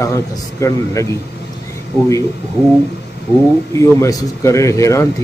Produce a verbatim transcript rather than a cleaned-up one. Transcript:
ڏانهن کسڪڻ لڳي. هو هو اهو محسوس ڪري حيران ٿي.